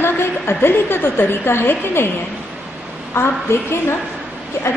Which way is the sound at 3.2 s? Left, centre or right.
Left.